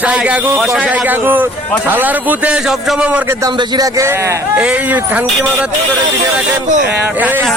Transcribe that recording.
কাকু, কসাই কাকু, হালার পুতে সবসময় মর্গের দাম বেশি রাখে। এই খানকি মাথার করে দিকে রাখেন। এই।